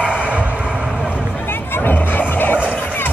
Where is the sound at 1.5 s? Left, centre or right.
Left.